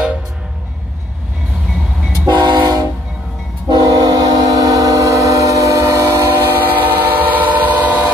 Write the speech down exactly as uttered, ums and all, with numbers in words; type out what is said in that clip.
(no speech)